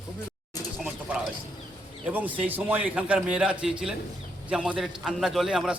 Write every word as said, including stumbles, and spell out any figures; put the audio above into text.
সমস্ত করা হয়েছে এবং সেই সময় এখানকার মেয়েরা চেয়েছিলেন যে আমাদের ঠান্ডা জলে আমরা।